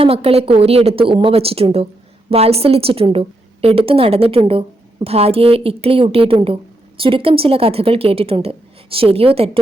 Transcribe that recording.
മക്കളെ കോരിയെടുത്ത് ഉമ്മ വച്ചിട്ടുണ്ടോ? വാത്സല്യിച്ചിട്ടുണ്ടോ? എടുത്തു നടന്നിട്ടുണ്ടോ? ഭാര്യയെ ഇക്കിളിയൂട്ടിയിട്ടുണ്ടോ? ചുരുക്കം ചില കഥകൾ കേട്ടിട്ടുണ്ട്. ശരിയോ തെറ്റോ.